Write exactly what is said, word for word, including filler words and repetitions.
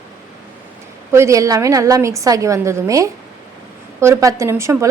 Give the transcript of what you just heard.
இப்போ இது எல்லாமே நல்லா மிக்ஸ் ஆகி வந்ததுமே ஒரு பத்து நிமிஷம் போல்.